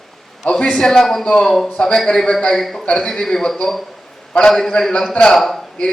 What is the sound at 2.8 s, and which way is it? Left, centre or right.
Speech, left.